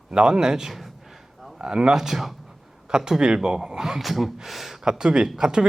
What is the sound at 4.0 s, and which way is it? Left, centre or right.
Speech, centre.